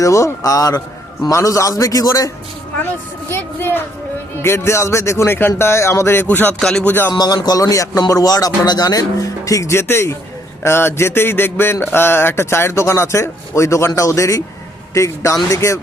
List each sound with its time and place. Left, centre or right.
0.0 s speech: left
1.3 s a sound: left
1.8 s speech: left
3.3 s speech: left
4.4 s a sound: left
6.2 s speech: left
6.6 s music: centre
6.8 s speech: left
7.1 s speech: left
9.8 s speech: left
10.6 s a sound: left